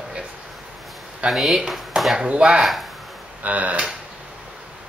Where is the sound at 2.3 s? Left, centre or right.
Right.